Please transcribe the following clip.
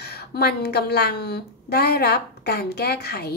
มันกำลังได้รับการแก้ไข